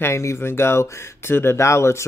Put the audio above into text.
Can't even go to the Dollar Tree.